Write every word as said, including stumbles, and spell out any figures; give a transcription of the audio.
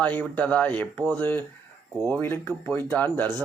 ஆகிவிட்டதா? எப்போது? கோவிலுக்குப் போய்த்தான் தரிசனம்.